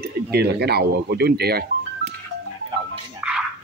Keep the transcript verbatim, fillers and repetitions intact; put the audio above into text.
Kia là cái đầu cô chú anh chị ơi. Cái đầu này cả nhà.